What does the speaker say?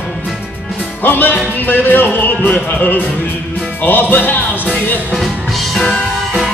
Come back, baby, I wanna play house with you. Oh, play house, yeah.